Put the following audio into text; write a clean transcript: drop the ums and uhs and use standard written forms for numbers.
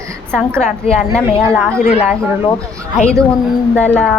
Sankranti, Annamayya, Lahiri లాహిరిలో 500.